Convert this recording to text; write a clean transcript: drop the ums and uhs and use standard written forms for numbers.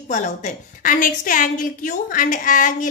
Equal అవుతాయి. And next angle Q and angle.